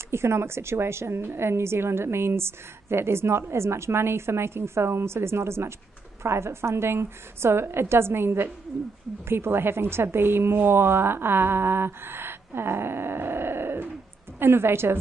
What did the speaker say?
Economic situation in New Zealand, it means that there's not as much money for making films, so there's not as much private funding. So it does mean that people are having to be more innovative.